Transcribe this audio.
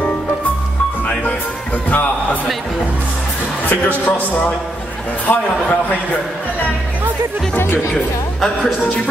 Maybe. Ah, okay. Maybe. Fingers crossed, all right. Hi, Annabelle, how you doing? Hello. Oh, good with a day. Good, good. And Chris, did you